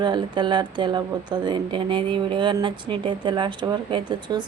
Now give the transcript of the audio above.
తెల్లారితే ఎలా పోతుంది ఏంటి అనేది. ఈ వీడియో నచ్చినట్టయితే లాస్ట్ వరకు అయితే చూసి.